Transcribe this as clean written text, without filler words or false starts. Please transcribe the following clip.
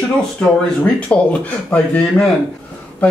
Stories retold by gay men. By